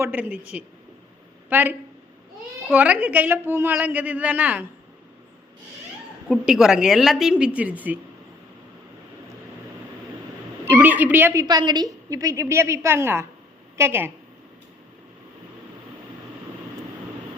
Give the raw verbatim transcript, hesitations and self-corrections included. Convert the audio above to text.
போட்டிருந்துச்சு பாரு. குரங்கு கையில் பூமாலைங்கிறது இதுதானா? குட்டி குரங்கு எல்லாத்தையும் பிச்சிருச்சு. இப்படி இப்படியா பிப்பாங்கடி, இப்போ இப்படியா பிப்பாங்க கேட்க.